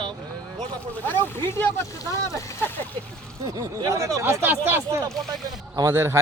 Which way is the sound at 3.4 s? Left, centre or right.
Right.